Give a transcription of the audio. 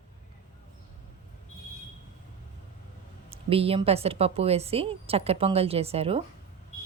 బియ్యం పెసరపప్పు వేసి చక్కెర పొంగల్ చేశారు.